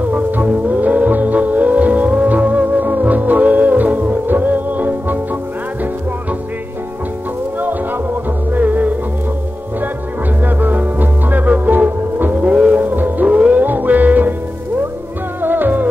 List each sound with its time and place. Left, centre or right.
0.7 s music: right
8.5 s music: right
10.4 s music: right
12.5 s music: right
12.9 s music: right
13.4 s music: right
13.7 s music: right
15.4 s music: right